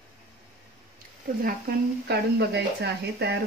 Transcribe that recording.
तर झाकण काढून बघायचं आहे, तयार.